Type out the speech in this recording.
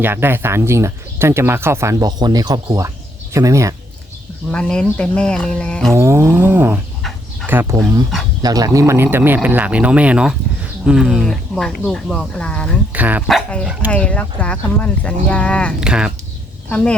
อยากได้สารจริงนะท่านจะมาเข้าฝันบอกคนในครอบครัว ใช่ไหมแม่ มาเน้นแต่แม่นี่แหละ อ๋อครับผมหลักๆนี่มันเน้นแต่แม่เป็นหลักเลยเนาะแม่เนาะอืม บอกลูกบอกหลาน ครับ ให้รักษาคำมั่นสัญญา ครับ ถ้าแม่